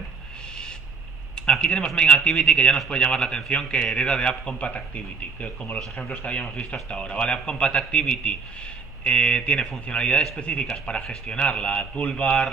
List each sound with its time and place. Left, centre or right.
1.3 s a man's voice: centre